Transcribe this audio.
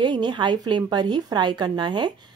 इन्हें high flame पर ही fry करना है।